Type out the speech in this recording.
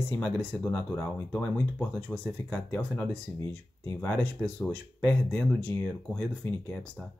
Esse emagrecedor natural. Então é muito importante você ficar até o final desse vídeo. Tem várias pessoas perdendo dinheiro com Redufin Caps, tá?